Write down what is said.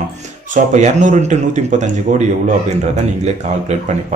So அப்போ 200 into 135 கோடி எவ்வளோ அப்படின்றத நீங்களே கால்குலேட் பண்ணி.